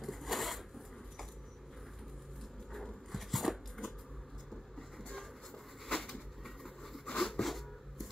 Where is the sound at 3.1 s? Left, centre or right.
Centre.